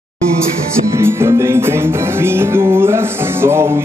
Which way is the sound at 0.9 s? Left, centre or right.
Right.